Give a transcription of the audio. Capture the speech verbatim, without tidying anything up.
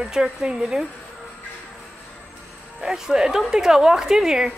A jerk thing to do. Actually, I don't think I walked in here.